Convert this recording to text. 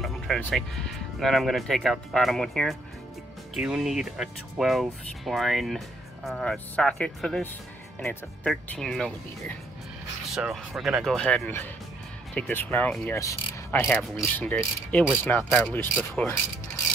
I'm trying to say. And then I'm going to take out the bottom one here. You do need a 12 spline socket for this, and it's a 13 millimeter. So we're going to go ahead and take this one out, and yes, I have loosened it. It was not that loose before.